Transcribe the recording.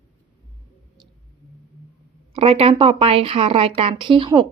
รายการต่อไปค่ะ รายการที่ 6